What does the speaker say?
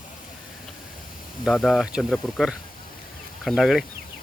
Dada Chandrapurkar Khandagale.